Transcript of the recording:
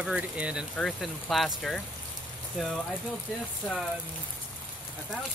Covered in an earthen plaster. So I built this about